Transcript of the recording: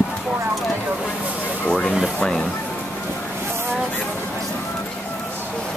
Boarding the plane.